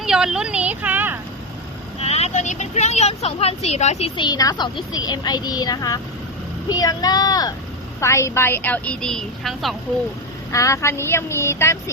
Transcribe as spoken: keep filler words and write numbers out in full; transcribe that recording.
ยนต์รุ่นนี้ค่ะ อ่าตัวนี้เป็นเครื่องยนต์ สองพันสี่ร้อย ซีซี นะ สองจุดสี่ MID นะคะ Prerunner ไฟ Bi-LED ทั้งสองคู่ อ่า คันนี้ยังมีแต้มสี